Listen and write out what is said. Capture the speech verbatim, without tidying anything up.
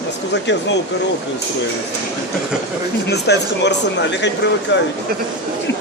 У нас козаки знову караоке устроїлися. В мистецькому арсеналі, хай привикають.